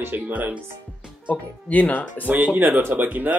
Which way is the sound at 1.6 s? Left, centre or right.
Left.